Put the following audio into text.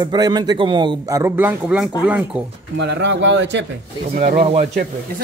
Es prácticamente como arroz blanco, blanco, blanco. Como el arroz aguado de Chepe. Sí, como el arroz aguado de Chepe.